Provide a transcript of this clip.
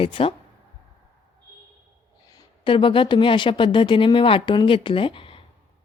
तर बघा तुम्ही, अशा पद्धतीने मी वाटून घेतलं आहे.